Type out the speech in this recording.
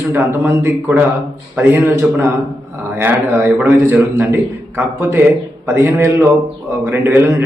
ఉంటే అంతమందికి కూడా 15,000 చొప్పున యాడ్ ఇవ్వడం అయితే జరుగుతుందండి. కాకపోతే 15,000లో 2,000.